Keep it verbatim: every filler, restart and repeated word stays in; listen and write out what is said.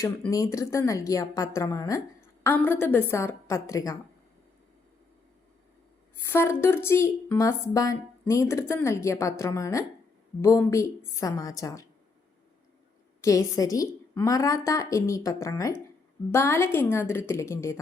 നേതൃത്വം നൽകിയ പത്രമാണ് അമൃത ബസാർ പത്രിക. ഫർദുർജി മസ്ബാൻ നേതൃത്വം നൽകിയ പത്രമാണ് ബോംബെ സമാചാർ. കേസരി, മറാത്ത എന്നീ പത്രങ്ങൾ ബാലഗംഗാധര തിലകിന്റേതാണ്.